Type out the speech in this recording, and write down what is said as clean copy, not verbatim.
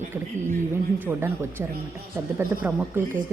ఇక్కడికి ఈ ఈవెంట్ని చూడడానికి వచ్చారనమాట. పెద్ద పెద్ద ప్రముఖులకైతే.